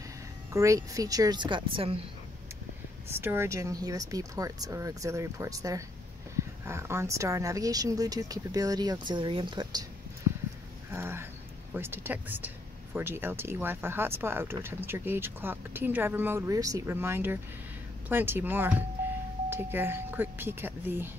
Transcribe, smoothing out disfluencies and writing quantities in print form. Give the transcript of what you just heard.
Great features, got some storage and USB ports or auxiliary ports there. OnStar navigation, Bluetooth capability, auxiliary input, voice to text, 4G LTE Wi-Fi hotspot, outdoor temperature gauge, clock, teen driver mode, rear seat reminder, plenty more. Take a quick peek at the